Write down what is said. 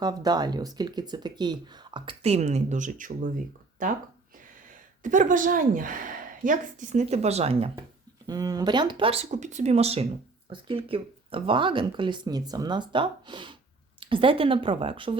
Далі, оскільки це такий активний дуже чоловік. Так? Тепер бажання. Як здійснити бажання? Варіант перший: купіть собі машину, оскільки Wagen, колісниця в нас, так? Здайте на права. Якщо ви